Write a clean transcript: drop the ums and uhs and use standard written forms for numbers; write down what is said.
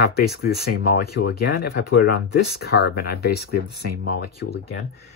I have basically the same molecule again. If I put it on this carbon, I basically have the same molecule again.